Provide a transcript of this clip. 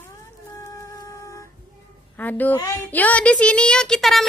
Aduh, yuk di sini yuk kita rame.